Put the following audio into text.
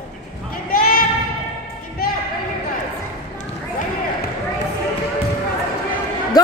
Get back! Get back! Right here, guys. Right here.